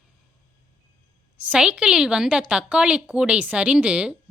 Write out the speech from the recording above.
சைக்கிளில் வந்த தக்காளி கூடை சரிந்து.